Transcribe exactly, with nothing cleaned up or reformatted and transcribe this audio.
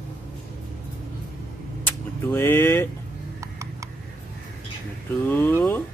मिट्टू ए मिट्टू।